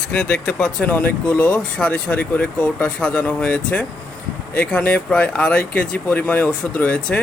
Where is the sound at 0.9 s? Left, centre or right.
Left.